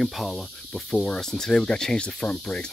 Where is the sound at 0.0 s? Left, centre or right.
Centre.